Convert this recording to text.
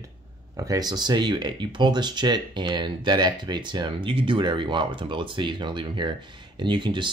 Okay, so say you pull this chit and that activates him. You can do whatever you want with him, but let's say he's going to leave him here. And you can just